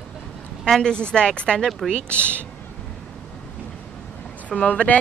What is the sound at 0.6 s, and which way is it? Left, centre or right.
Speech, centre.